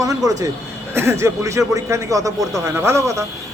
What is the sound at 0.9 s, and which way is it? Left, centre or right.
A man's voice, right.